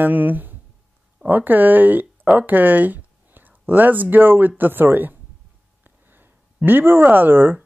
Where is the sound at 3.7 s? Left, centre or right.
Right.